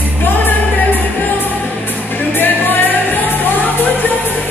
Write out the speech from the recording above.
Có nắng đêm buồn đau, đừng để mọi em đó có bước chân.